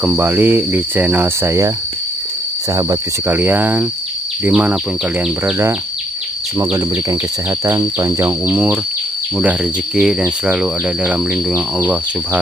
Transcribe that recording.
Kembali di channel saya, sahabatku sekalian, dimanapun kalian berada, semoga diberikan kesehatan, panjang umur, mudah rezeki, dan selalu ada dalam lindungan Allah.